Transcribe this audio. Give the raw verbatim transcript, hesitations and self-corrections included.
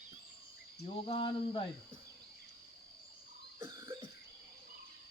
ಯೋಗಾನಂದ ಇದು.